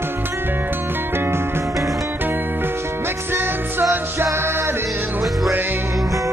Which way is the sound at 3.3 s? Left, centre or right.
Right.